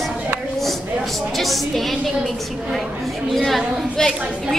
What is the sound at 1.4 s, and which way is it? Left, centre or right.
Speech, centre.